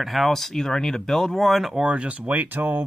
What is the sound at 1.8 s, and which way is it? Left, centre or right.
Speech, right.